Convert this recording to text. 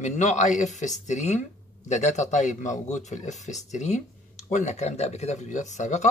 من نوع ifstream، ده data type موجود في ال fstream، قلنا الكلام ده قبل كده في الفيديوهات السابقة.